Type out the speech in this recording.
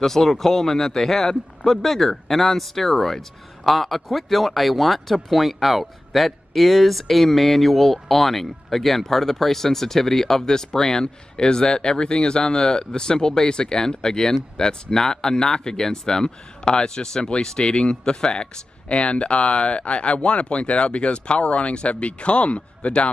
This little Coleman that they had, but bigger and on steroids. A quick note I want to point out, that is a manual awning. Again, part of the price sensitivity of this brand is that everything is on the simple basic end. Again, that's not a knock against them. It's just simply stating the facts. And I want to point that out because power awnings have become the